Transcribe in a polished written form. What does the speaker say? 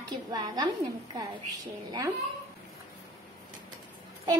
ബാക്കി ഭാഗം നമുക്ക് ആവശ്യമില്ല.